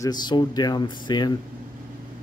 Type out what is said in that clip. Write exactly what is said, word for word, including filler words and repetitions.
It's so damn thin.